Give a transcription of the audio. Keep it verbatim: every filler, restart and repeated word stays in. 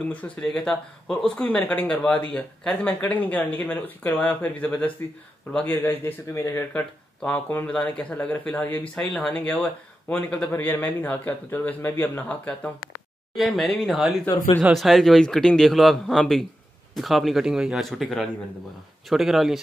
मुश्किल से ले गया था और उसको भी मैंने कटिंग करवा दी है। कह रहे थे मैंने कटिंग नहीं करानी, लेकिन मैंने उसकी करवाया फिर भी ज़बरदस्ती। और बाकी गाइस देख सकते हो मेरा हेयर कट, तो आप कमेंट बताना कैसा लग रहा है। फिलहाल ये भी साहिल नहाने गया हुआ है, वो निकलता फिर यार मैं भी नहा के आता हूँ। चलो वैसे मैं भी अब नहा के आता हूँ। यार मैंने भी नहा ली थी और फिर साहिल की भाई कटिंग देख लो आप। हाँ भाई दिखा अपनी कटिंग भाई। यार छोटे करा ली मैंने दोबारा, छोटे करा ली।